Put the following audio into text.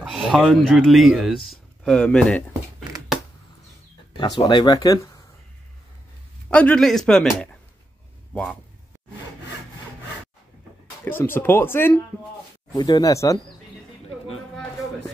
100 litres per minute. That's what they reckon. 100 litres per minute. Wow. Get some supports in. What are we doing there, son?